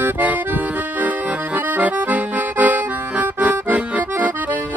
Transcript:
(no speech)